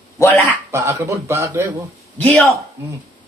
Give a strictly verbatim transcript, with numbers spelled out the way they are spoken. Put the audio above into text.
Wala. Paak na po, paak na mo. Gio. Mm.